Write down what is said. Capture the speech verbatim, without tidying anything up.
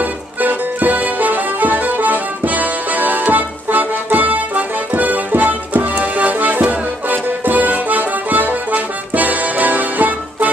(no speech)